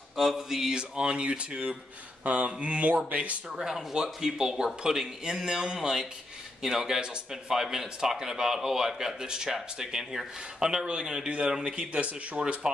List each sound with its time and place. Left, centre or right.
0.1 s speech: centre
0.7 s speech: right
3.5 s speech: centre; by 12.5 s right